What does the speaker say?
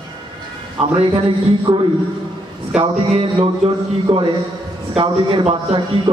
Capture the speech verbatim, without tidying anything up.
আমরা এখানে কি করি, স্কাউটিংয়ের লোকজন কি করে, স্কাউটিংয়ের বাচ্চা কি করে।